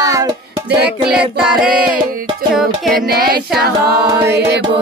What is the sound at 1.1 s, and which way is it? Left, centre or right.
Music, centre.